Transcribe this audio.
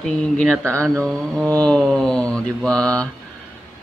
Ating ginataan, oh. Oh, di ba?